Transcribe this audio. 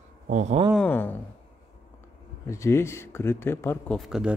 Ого! Здесь крытая парковка.